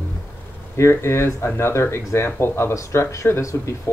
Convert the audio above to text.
Here is another example of a structure. This would be for